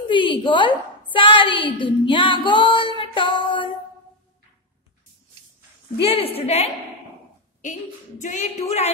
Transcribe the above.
भी गोल, सारी दुनिया गोल मटोल। डियर स्टूडेंट, इन जो ये टू।